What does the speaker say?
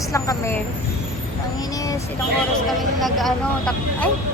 Lang kami. Ang inis, ilang oras kami nag ano, ay,